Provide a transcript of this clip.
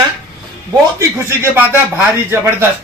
बहुत ही खुशी की बात है, भारी जबरदस्त।